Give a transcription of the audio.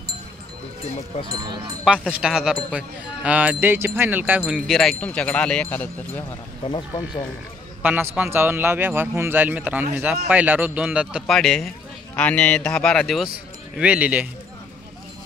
किंमत 65,000. 65,000 रुपये. द्यायची फायनल काय होईल? गिराईक तुमच्याकडे आलं एखादं तर व्यवहार? 50-55. 50-55ला व्यवहार होऊन जाईल मित्रांनो. ह्याचा पहिला रोज दोन दात पाडे आहे आणि 10-12 दिवस वेलेले आहे.